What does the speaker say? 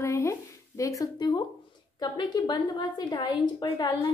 रहे हैं, देख सकते हो। कपड़े की बंद भाग से 2.5 इंच पर डालना।